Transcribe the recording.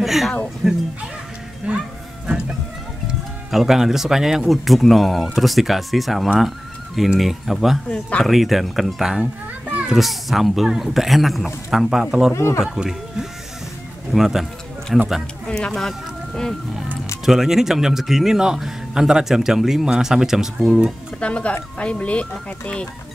Baru tahu. Kalau Kang Andri sukanya yang uduk no, terus dikasih sama ini apa? Kentang. Teri dan kentang, terus sambel, udah enak no. Tanpa telur pun udah gurih. Gimana, Tan? Enak, Tan? Enak banget. Jualannya ini jam-jam segini no, antara jam-jam 5 sampai jam 10. Pertama kali beli Maketi.